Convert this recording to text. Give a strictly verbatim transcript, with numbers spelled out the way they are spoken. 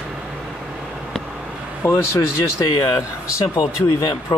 Well, this was just a uh, simple two-event pro.